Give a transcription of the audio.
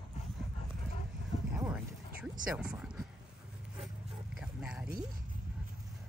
Now we're under the trees out front. Got Maddie.